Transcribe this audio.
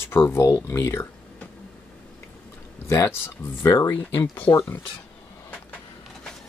Per volt meter. That's very important.